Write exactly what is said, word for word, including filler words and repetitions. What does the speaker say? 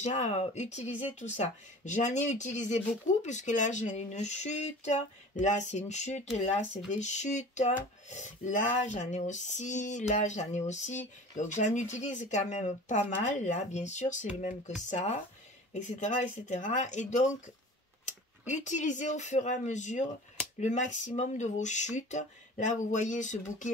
Déjà utilisé tout ça. J'en ai utilisé beaucoup puisque là j'ai une chute, là c'est une chute, là c'est des chutes, là j'en ai aussi, là j'en ai aussi. Donc j'en utilise quand même pas mal. Là bien sûr c'est le même que ça, et cetera, et cetera. Et donc utilisez au fur et à mesure le maximum de vos chutes. Là vous voyez ce bouquet.